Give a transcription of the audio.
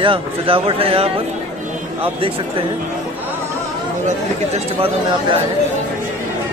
यहाँ सजावट है, यहाँ पर आप देख सकते हैं। नवरात्रि के जस्ट बाद हम यहाँ पे आए हैं।